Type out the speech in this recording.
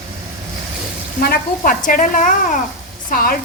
మనకు పచ్చడల సాల్ట్.